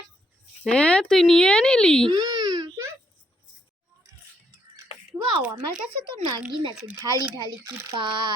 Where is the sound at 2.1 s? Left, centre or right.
Right.